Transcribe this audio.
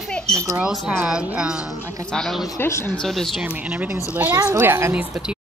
The girls have a casado with fish, and so does Jeremy, and everything's delicious. Oh yeah, and these.